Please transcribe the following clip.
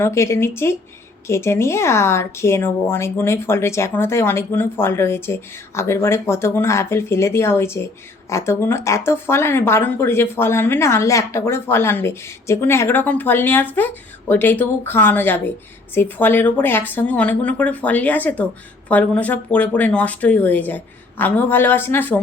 কেটে নিচ্ছি, কেটে নিয়ে আর খেয়ে নেবো। অনেকগুলোই ফল রয়েছে এখনও, তাই অনেকগুলো ফল রয়েছে। আগের বারে কতগুলো আপেল ফেলে দেওয়া হয়েছে। এতগুলো এত ফল আনে, বারণ করি যে ফল আনবে না, আনলে একটা করে ফল আনবে, যে কোনো একরকম ফল নিয়ে আসবে, ওইটাই তবু খাওয়ানো যাবে। সেই ফলের ওপরে একসঙ্গে অনেকগুলো করে ফল নিয়ে আসে, তো ফলগুলো সব পড়ে পড়ে নষ্টই হয়ে যায়। আমিও ভালোবাসি না।